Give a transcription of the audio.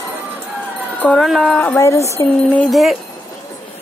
Corona வைரஸின் மீது.